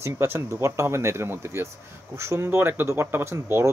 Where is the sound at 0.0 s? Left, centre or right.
Right.